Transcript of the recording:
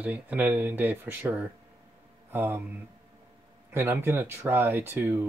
An editing day for sure. And I'm gonna try to